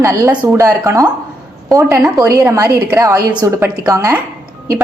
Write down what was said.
நல்லா சூடாக இருக்கணும். போட்டோன்னா பொரியற மாதிரி இருக்கிற ஆயில் சூடுபடுத்திக்கோங்க. இப்போ